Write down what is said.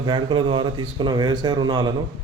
బ్యాంకుల ద్వారా తీసుకున్న వ్యవసాయ రుణాలను.